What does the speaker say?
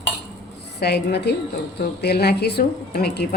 સાઈડમાંથી થોડુંક થોડુંક તેલ નાખીશું. તમે ઘી.